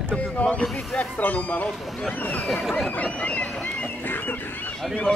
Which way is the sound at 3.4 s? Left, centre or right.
Centre.